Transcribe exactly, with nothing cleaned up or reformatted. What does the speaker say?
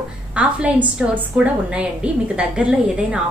Offline stores కూడా ఉన్నాయండి. మీకు దగ్గరలో ఏదైనా.